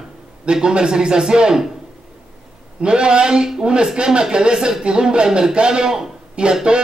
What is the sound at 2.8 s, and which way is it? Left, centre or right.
A man's voice, right.